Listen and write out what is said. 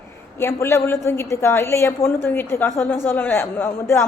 என் பிள்ளை உள்ள தூங்கிட்டு இருக்கான், இல்லை என் பொண்ணு தூங்கிட்டு இருக்கான், சொல்ல சொல்ல வந்து.